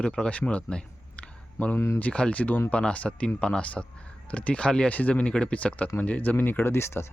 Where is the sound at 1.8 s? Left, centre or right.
Left.